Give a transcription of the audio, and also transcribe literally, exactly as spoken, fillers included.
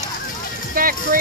Is that crazy?